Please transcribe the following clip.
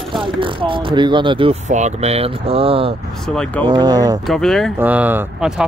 What are you gonna do, Fogman? So like go over there. Go over there. On top.